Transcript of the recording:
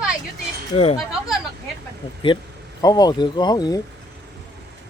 ไปอยู่ติ เออ ไปเขาเกินหมักเพชรบัด บักเผ็ดเขาเว้าถือก็เฮาอีก